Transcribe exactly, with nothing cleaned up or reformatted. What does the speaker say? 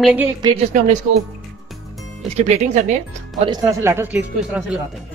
लेंगे एक प्लेट जिसमें हमने इसको इसकी प्लेटिंग करनी है और इस तरह से लेटस लीव्स को इस तरह से लगा देंगे।